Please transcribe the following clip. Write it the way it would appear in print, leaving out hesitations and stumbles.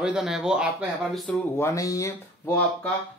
आवेदन है वो आपका यहाँ पर अभी शुरू हुआ नहीं है, वो आपका।